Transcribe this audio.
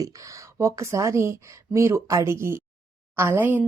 ఒక్కసారి మీరు అడిగి అలా.